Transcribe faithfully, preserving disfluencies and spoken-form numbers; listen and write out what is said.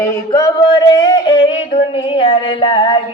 এই কবরে এই দুনিয়ার লাগি।